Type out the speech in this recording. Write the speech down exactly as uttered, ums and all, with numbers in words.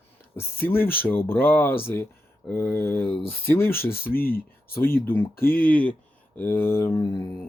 Зціливши образи, е, зціливши свій, свої думки, ем,